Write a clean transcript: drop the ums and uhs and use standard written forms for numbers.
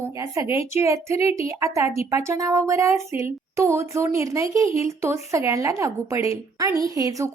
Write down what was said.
या सगळ्याची अथॉरिटी आता दीपाच्या नावावर असेल. तो जो निर्णय घेईल तोच सगळ्यांना लागू पडेल. आणि हे जो